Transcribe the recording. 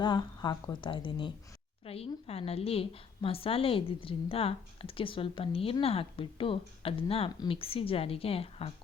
ಹಾಕೋತಾ ಇದ್ದೀನಿ. ಫ್ರೈಯಿಂಗ್ ಪ್ಯಾನಲ್ಲಿ ಮಸಾಲೆ ಇದ್ದಿದ್ದರಿಂದ ಅದಕ್ಕೆ ಸ್ವಲ್ಪ ನೀರನ್ನ ಹಾಕಿಬಿಟ್ಟು ಅದನ್ನು ಮಿಕ್ಸಿ ಜಾರಿಗೆ.